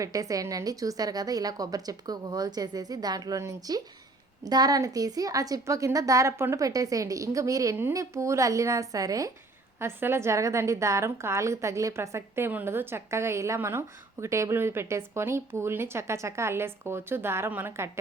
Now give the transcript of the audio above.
పెట్టేసేయండి అండి. చూసారు కదా, ఇలా కొబ్బరి చెప్పుకు ఒక హోల్ చేసేసి దాంట్లో నుంచి దారాన్ని తీసి ఆ చిప్ప కింద దారపండు పెట్టేసేయండి. ఇంకా మీరు ఎన్ని పువ్వులు అల్లినా సరే అస్సలు జరగదండి, దారం కాలుకి తగిలే ప్రసక్తే ఉండదు. చక్కగా ఇలా మనం ఒక టేబుల్ మీద పెట్టేసుకొని పువ్వుల్ని చక్క చక్క అల్లేసుకోవచ్చు. దారం మనం కట్టే.